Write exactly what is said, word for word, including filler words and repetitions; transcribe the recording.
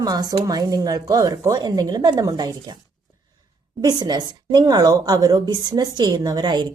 മാസവുമായി നിങ്ങൾക്കോ അവർക്കോ എന്തെങ്കിലും ബന്ധമുണ്ടായിരിക്കാം. ബിസിനസ്, നിങ്ങളോ അവരോ ബിസിനസ് ചെയ്യുന്നവരായിരിക്കും.